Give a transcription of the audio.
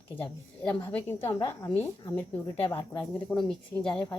যাবে। এরমভাবে কিন্তু আমি আমের পিউরিটা বার করি। আমি কিন্তু কোনো মিক্সিং জারে।